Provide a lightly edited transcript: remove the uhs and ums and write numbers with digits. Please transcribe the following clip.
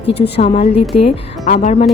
কিছু সামাল দিতে আবার মানে।